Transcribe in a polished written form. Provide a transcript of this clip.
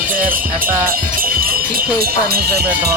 একটা তীর্থস্থান হিসেবে।